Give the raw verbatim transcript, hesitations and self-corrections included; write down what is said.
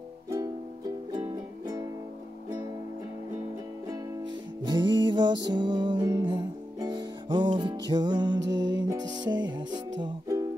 Vi var så unga och vi kunde inte säga stopp.